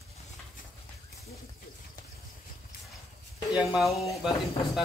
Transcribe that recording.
Yang mau berinvestasi.